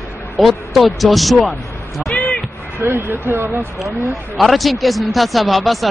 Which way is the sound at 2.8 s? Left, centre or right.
Right.